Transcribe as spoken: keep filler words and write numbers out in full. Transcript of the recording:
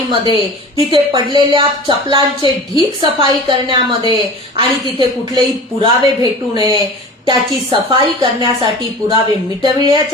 मध्ये, तिथे पडलेल्या चपलांचे ढीग सफाई करण्यामध्ये आणि तिथे कुठलेही पुरावे भेटू नये त्याची सफाई करण्यासाठी, पुरावे मिटविण्याच्या.